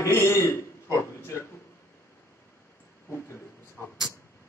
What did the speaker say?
ही छोड़ नीचे रखो, खूब।